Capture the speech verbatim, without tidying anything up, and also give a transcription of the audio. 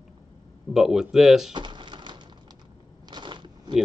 But with this, you